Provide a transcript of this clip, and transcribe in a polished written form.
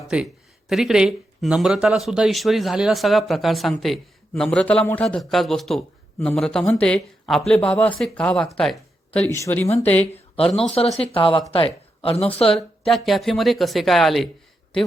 लागते. तर इकडे नम्रताला सुद्धा ईश्वरी झालेला सगळा प्रकार सांगते. नम्रताला मोठा धक्काच बसतो. नम्रता म्हणते, आपले बाबा असे का वागताय? तर ईश्वरी म्हणते, अर्णव सर असे का वागताय? अर्णव सर त्या कॅफेमध्ये कसे काय आले?